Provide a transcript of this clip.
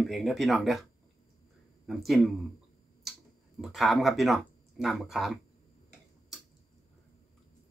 เองเด้อพี่น้องเด้อ น้ำจิ้ม บักขามครับพี่น้อง น้ำบักขาม